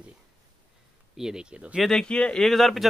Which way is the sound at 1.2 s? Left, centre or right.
Centre.